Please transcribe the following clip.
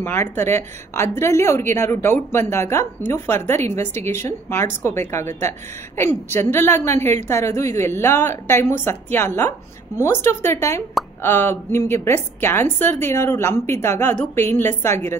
ಮಾಡ್ತಾರೆ. ಅದರಲ್ಲಿ ಅವ್ರಿಗೇನಾದ್ರು ಡೌಟ್ ಬಂದಾಗ ನೀವು ಫರ್ದರ್ ಇನ್ವೆಸ್ಟಿಗೇಷನ್ ಮಾಡಿಸ್ಕೋಬೇಕಾಗತ್ತೆ. ಆ್ಯಂಡ್ ಜನರಲ್ ಆಗಿ ನಾನು ಹೇಳ್ತಾ ಇರೋದು, ಇದು ಎಲ್ಲ ಟೈಮು ಸತ್ಯ ಅಲ್ಲ. Most of the time ನಿಮಗೆ ಬ್ರೆಸ್ಟ್ ಕ್ಯಾನ್ಸರ್ದು ಏನಾದ್ರು ಲಂಪ್ ಇದ್ದಾಗ ಅದು ಪೇನ್ಲೆಸ್ ಆಗಿರುತ್ತೆ.